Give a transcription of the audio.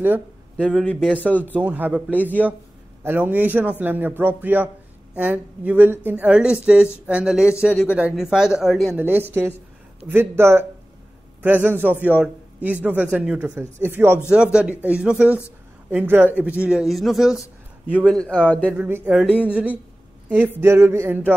There will be basal zone hyperplasia, elongation of lamina propria, and you will in early stage and the late stage, you can identify the early and the late stage with the presence of your eosinophils and neutrophils. If you observe the eosinophils, intraepithelial eosinophils, you will there will be early injury. If there will be